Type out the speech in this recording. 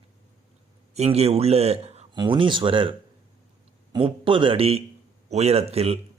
இங்கே உள்ள முனீஸ்வரர் 30 அடி உயரத்தில்.